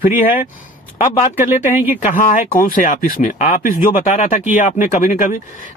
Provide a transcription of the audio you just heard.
Free है। अब बात कर लेते हैं कि कहाँ है, कौन से ऑफिस में। ऑफिस जो बता रहा था कि ये आपने कभी न कभी